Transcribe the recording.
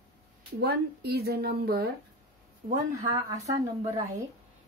One is a number. One हा असा number आहे.